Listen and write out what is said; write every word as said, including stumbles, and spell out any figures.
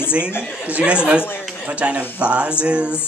Did you guys notice vagina vases?